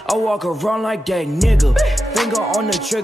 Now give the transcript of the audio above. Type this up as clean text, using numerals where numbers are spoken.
I walk around like that nigga. Finger on the trigger.